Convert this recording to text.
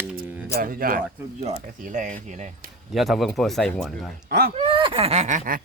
สุดยอด สุดยอด สุดยอด จังสีเลย จังสีเลย เดี๋ยวถ้าเบิ่งโพดใส่ม่วนก่อน เอ้า